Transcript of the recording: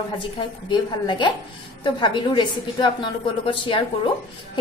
ভাজি খাই খুবেই ভাল লাগে। তো ভাবিলোঁ ৰেচিপিটো আপোনালোকৰ লগত শ্বেয়াৰ কৰোঁ।